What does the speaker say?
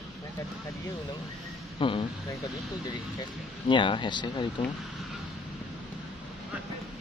Nah, ka dieu udah. Heeh. Lain ka ditu jadi hese. Nya hese ka ditu mah.